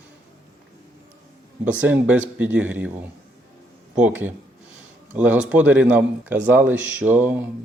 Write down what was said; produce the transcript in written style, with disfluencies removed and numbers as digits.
Басейн без підігріву. Поки. Але господарі нам казали, що